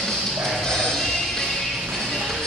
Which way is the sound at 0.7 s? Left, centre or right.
Centre.